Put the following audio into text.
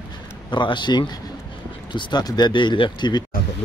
Rushing to start their daily activity.